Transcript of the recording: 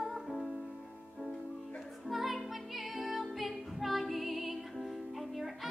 It's like when you've been crying and you're